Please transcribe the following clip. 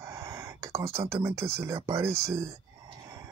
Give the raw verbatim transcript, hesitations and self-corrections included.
que constantemente se le aparece.